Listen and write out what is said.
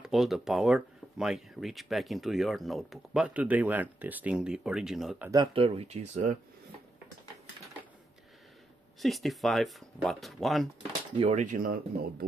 All the power might reach back into your notebook. But today we are testing the original adapter, which is a 65 watt one, the original notebook.